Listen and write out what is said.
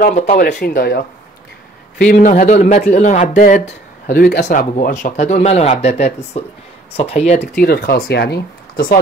بتطول 20 دقيقة. في منهم هدول ما لهم عداد، هدولك أسرع ببقوا انشط، هدول ما لهم عدادات، سطحيات كتير رخاص يعني اقتصاد.